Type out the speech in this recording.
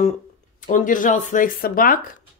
Он держал своих собак.